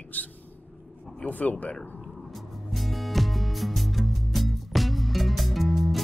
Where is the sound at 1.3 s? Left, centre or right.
Left.